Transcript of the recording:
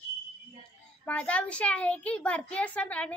माझा विषय आहे की भारतीय सण आणि.